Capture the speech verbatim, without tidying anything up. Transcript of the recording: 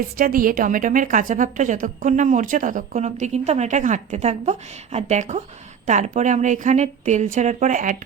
পেস্টটা দিয়ে টমেটোমের কাঁচা ভাবটা যতক্ষণ না মরছে ততক্ষণ অবধি কিন্তু আমরা এটা ঘাঁটতে থাকবো। আর দেখো, তারপরে আমরা এখানে তেল ছাড়ার পরে অ্যাড।